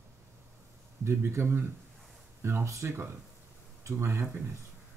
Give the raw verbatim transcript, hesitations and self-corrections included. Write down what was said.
They become an obstacle to my happiness.